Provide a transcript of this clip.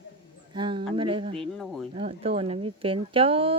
อัน ไม่ได้ มีเป็นหน่อย โตน่ะมีเป็นจ้อ